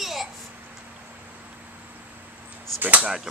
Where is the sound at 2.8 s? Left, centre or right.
Right.